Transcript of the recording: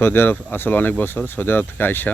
Saudi আরব আসলে অনেক বছর, সৌদি আরব থেকে আইসা।